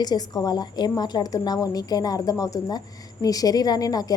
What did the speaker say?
చేసుకోవాలా? ఏం మాట్లాడుతున్నావో నీకైనా అర్థమవుతుందా? నీ శరీరాన్ని నాకు.